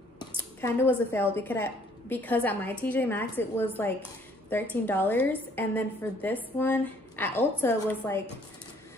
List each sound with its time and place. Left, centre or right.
0.6 s a woman's voice: centre